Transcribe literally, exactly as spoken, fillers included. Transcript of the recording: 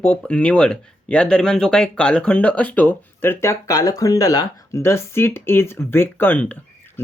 Pope निवड या दरम्यान जो काही कालखंड असतो, तर त्या कालखंडाला the seat is vacant.